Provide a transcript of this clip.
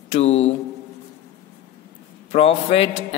To profit.